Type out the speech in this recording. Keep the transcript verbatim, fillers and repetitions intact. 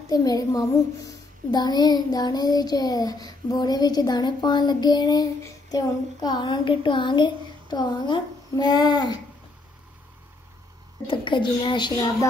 ते मेरे मामू दाने दाने विच बोरे विच दाने पान लगे ने ते हुन घर आन के ढोआंगे ढोआंगा मैं। तक जी मैं शहज़ादा।